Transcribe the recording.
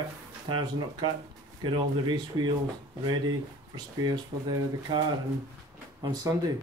Tyres are not cut, get all the race wheels ready for spares for the car and on Sunday.